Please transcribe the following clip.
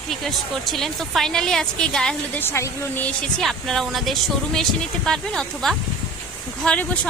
Request করছিলেন, তো finally আজকে গায়ে হলুদের শাড়িগুলো নিয়ে এসেছি। আপনারা ওনাদের শোরুমে এসে নিতে পারবেন অথবা ঘরে বসে।